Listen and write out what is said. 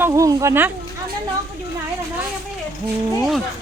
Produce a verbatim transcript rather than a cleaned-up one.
ต้องหุงก่อนนะ เอาแล้วน้องอยู่ไหนล่ะน้องยังไม่เห็น โอ้โห